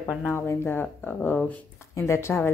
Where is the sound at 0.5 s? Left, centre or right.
Left.